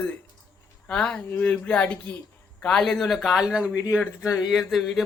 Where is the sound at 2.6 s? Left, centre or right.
Centre.